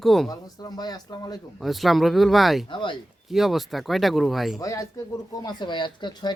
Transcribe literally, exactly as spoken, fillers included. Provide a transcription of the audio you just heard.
ওয়ালাইকুম আসসালাম ভাই, আসসালামু আলাইকুম। ইসলাম রফিকুল ভাই। হ্যাঁ ভাই। কি অবস্থা, কয়টা গরু ভাই? ভাই আজকে গরু কম আছে ভাই, আজকে ছয়।